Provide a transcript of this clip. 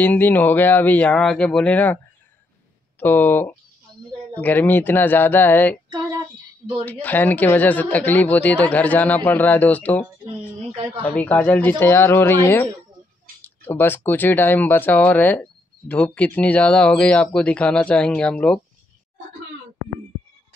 3 दिन हो गया अभी यहाँ आके बोले ना, तो गर्मी इतना ज़्यादा है, फैन की वजह से तकलीफ़ होती है, तो घर जाना पड़ रहा है दोस्तों। अभी काजल जी तैयार हो रही है, तो बस कुछ ही टाइम बचा और है। धूप कितनी ज़्यादा हो गई आपको दिखाना चाहेंगे हम लोग।